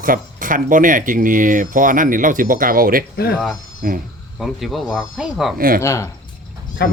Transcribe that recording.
ครับ คันบ่แน่จริงนี่ พ่อนั่นนี่เราสิบ่กล้าเว้าเด้ บ่ ผมสิบ่บอกไผพร้อม เออ ครับ